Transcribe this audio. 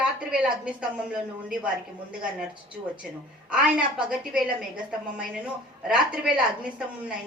రాత్రివేళ అగ్నిస్తంభంలో ఉండి వారికి ముందుగా నడుచుచూ వచ్చెను. ఆయన పగటి వేళ మేఘస్తంభమైనను రాత్రివేళ అగ్నిస్తంభం.